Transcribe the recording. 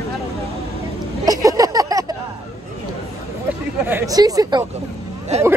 She said, what?